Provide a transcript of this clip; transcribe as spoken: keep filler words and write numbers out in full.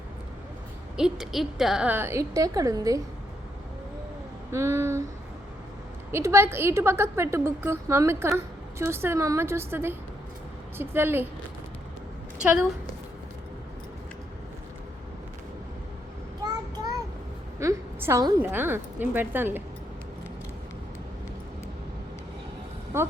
It it it ఎక్కడుంది? మ్మ్. ఇటు పక్క ఇటు పక్కకు పెట్టు బుక్. మమ్మీ చూస్తుంది, మా అమ్మ చూస్తుంది. చిత్తల్లి, చదువు. సౌండా? నేను పెడతానులే. ఓకే.